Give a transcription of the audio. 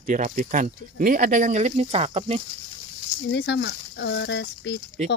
Dirapikan. Ini ada yang nyelip nih, cakep nih. Ini sama Red Peacock.